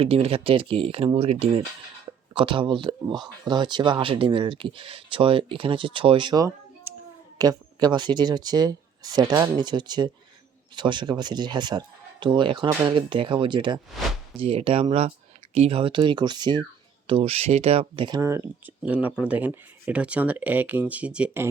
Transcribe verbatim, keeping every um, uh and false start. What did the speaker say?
ডিমের ক্ষেত্রে আর কি, এখানে মুরগির ডিমের কথা বলতে কথা হচ্ছে বা হাঁসের ডিমের আর কি। ছয়, এখানে হচ্ছে ছয়শো ক্যাপাসিটির হচ্ছে সেটার, নিচে হচ্ছে ছয়শো ক্যাপাসিটির হ্যাসার। তো এখন আপনাদেরকে দেখাবো যেটা, যে এটা আমরা কীভাবে তৈরি করছি। তো সেটা দেখানোর জন্য আপনারা দেখেন, এটা হচ্ছে আমাদের এক ইঞ্চি যে।